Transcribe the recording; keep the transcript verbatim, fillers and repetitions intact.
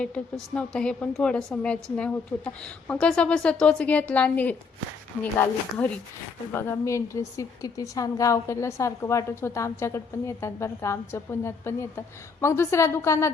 भेटतच नव्हता. हे पण थोडंसं मॅच नाही होत होता. मग कसं बसं तोच घेतला आणि निघाली घरी. तर बघा, मेंढरी सीप किती छान गावाकडल्यासारखं वाटत होतं. आमच्याकडे पण येतात बरं का, आमच्या पुण्यात पण येतात. मग दुसऱ्या दुकानात.